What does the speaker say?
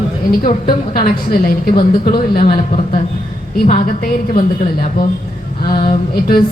എനിക്ക് ഒട്ടും കണക്ഷൻ ഇല്ല, എനിക്ക് ബന്ധുക്കളും ഇല്ല മലപ്പുറത്ത്, ഈ ഭാഗത്തേ എനിക്ക് ബന്ധുക്കളില്ല. അപ്പോൾ it was.